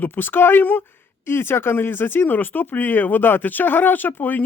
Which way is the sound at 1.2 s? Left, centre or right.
Left.